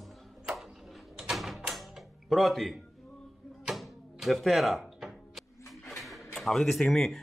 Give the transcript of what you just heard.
Πρώτη. Δευτέρα. Αυτή τη στιγμή.